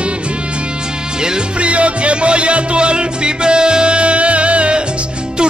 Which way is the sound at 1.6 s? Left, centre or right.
Right.